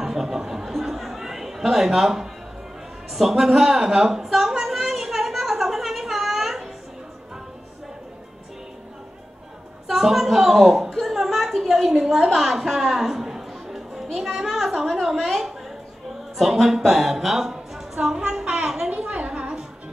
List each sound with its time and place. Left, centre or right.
0.0 s a sound: centre
9.8 s a woman's voice: centre
12.4 s music: centre
14.1 s a woman's voice: centre
18.1 s music: centre